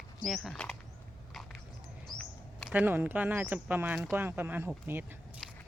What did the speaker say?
เนี่ยค่ะ ถนนก็น่าจะประมาณกว้างประมาณ 6 เมตร